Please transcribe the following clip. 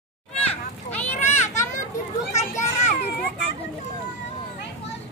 Aira, kamu duduk aja, Ra. Duduk aja.